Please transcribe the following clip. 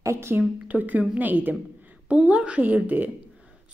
Əkim, töküm, nə edim? Bunlar şeirdir.